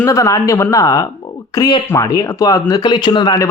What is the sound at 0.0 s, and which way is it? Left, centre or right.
Speech, left.